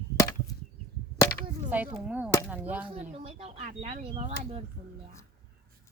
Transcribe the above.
ใส่ถุงมือนั่นอย่างดี หนูไม่ต้องอาบน้ำเลยเพราะว่าโดนฝนแล้ว